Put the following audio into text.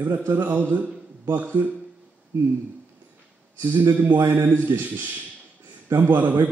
Evrakları aldı, baktı. Sizin dedi muayeneniz geçmiş. Ben bu arabayı